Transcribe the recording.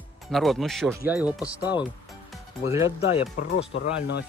Народ, ну що ж, я його поставив. Виглядає просто реально.